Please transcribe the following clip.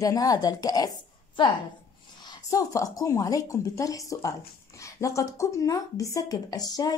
هذا الكأس فارغ. سوف أقوم عليكم بطرح سؤال. لقد قمنا بسكب الشاي.